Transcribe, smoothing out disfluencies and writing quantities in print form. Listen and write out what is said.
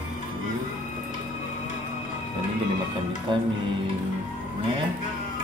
Ni boleh makan vitamin. Eh?